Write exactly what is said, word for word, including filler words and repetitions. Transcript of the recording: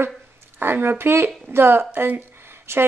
And repeat the chain.